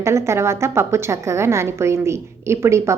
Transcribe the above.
గంటల తర్వాత పప్పు చక్కగా నానిపోయింది. ఇప్పుడు ఈ పప్పు